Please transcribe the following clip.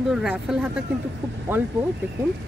Raffle হাতা কিন্তু খুব অল্প, দেখুন।